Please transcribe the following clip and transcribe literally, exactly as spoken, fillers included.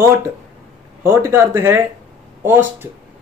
होठ, होठ का अर्थ है ओष्ठ।